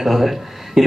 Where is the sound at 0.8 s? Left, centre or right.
Centre.